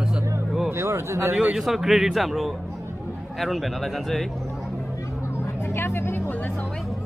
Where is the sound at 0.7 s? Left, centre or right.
Right.